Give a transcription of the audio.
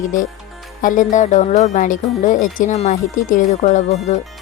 ಅಲ್ಲಿಂದ ಡೌನ್ಲೋಡ್ ಮಾಡಿಕೊಂಡು ಹೆಚ್ಚಿನ ಮಾಹಿತಿ ತಿಳಿದುಕೊಳ್ಳಬಹುದು.